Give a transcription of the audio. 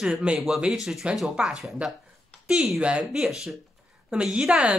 是美国维持全球霸权的地缘劣势。那么一旦